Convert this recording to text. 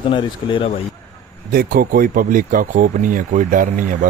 इतना रिस्क ले रहा भाई। देखो कोई पब्लिक का खौफ नहीं है, कोई डर नहीं है। बस।